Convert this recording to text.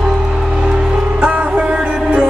I heard it.